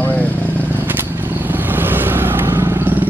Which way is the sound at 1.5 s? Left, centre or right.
Right.